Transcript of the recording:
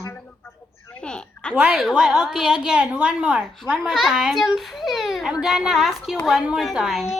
Why? Why? Okay, again. One more. One more time. Some food. I'm gonna ask you one more time.